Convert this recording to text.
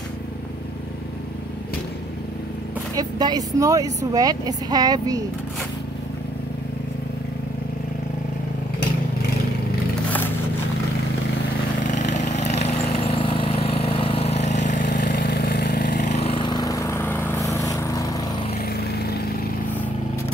If the snow is wet, it's heavy.